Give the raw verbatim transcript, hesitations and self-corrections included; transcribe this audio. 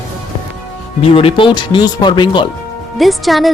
Bureau report, news for Bengal. This channel.